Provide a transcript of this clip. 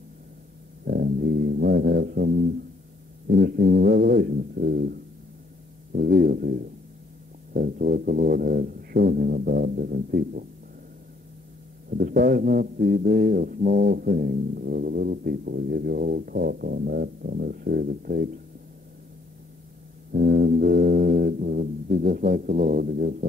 And he might have some interesting revelations to reveal to you as to what the Lord has shown him about different people. Despise not the day of small things or the little people. We gave you a whole talk on that on this series of tapes. And it would be just like the Lord to give